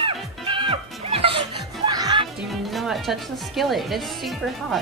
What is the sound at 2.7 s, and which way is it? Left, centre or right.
Speech, centre.